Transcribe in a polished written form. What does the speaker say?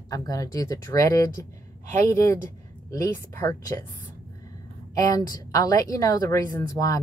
I'm going to do the dreaded, hated lease purchase. And I'll let you know the reasons why I'm